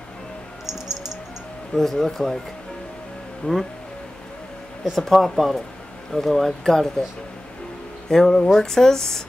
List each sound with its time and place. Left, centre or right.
1.8 s speech: centre
3.4 s speech: left
4.9 s speech: centre
8.1 s speech: centre